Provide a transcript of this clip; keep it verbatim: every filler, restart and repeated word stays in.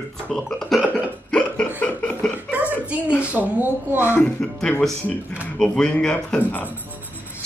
错。但是经你手摸过啊。对不起，我不应该碰它。